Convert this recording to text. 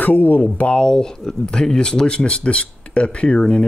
Cool little ball. You just loosen this up here, and then